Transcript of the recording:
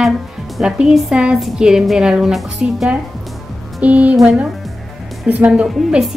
La pinza, si quieren ver alguna cosita. Y bueno, les mando un besito.